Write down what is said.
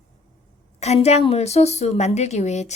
간장물 소스 만들기 위해.